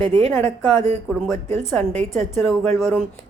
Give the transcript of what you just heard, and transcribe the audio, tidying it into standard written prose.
நடக்காது. குடும்பத்தில் சண்டை சச்சரவுகள் வரும்.